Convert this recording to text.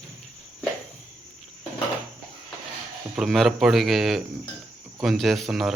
ఇప్పుడు మిరప్పొడికి కొంచెం వేస్తున్నారు.